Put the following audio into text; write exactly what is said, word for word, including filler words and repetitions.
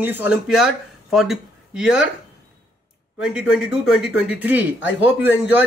English Olympiad for the year twenty twenty-two twenty twenty-three. I hope you enjoy.